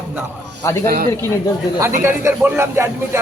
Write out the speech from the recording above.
না হয়। আধিকারিকদের কি নির্দেশ দিলেন? আধিকারিকদের বললাম যে অ্যাডমিট।